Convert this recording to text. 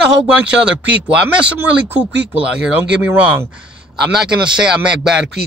A whole bunch of other people. I met some really cool people out here. Don't get me wrong. I'm not going to say I met bad people.